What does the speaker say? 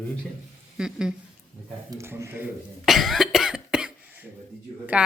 છે. હમ. કાકીએ ફોન કર્યો છે કે વધી ગયું.